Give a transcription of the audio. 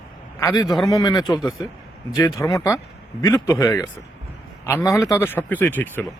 আদি ধর্ম মেনে চলতেছে, যে ধর্মটা বিলুপ্ত হয়ে গেছে। আর না হলে তাদের সবকিছুই ঠিক ছিল।